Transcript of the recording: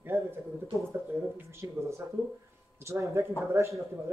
Nie? Więc jak tylko wystartujemy, puścimy go z resetu, zaczynają w jakimś adresie, no w tym adresie.